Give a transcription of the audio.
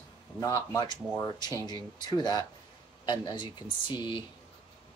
Not much more changing to that. And as you can see,